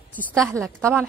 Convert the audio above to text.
تستهلك. طبعا.